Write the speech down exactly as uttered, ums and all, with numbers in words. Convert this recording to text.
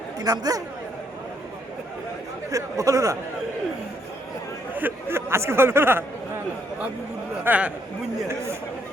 কি নাম যে বলো না, আজকে বলবে না। হ্যাঁ।